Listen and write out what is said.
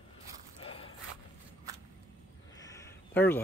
There's a